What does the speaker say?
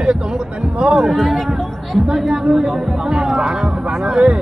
Cũng có tính mô.